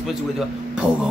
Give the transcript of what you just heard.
Pogo.